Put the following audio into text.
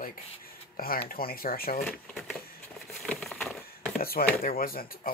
Like the 120 threshold. That's why there wasn't a